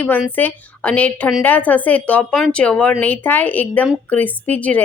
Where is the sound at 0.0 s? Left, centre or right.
Centre.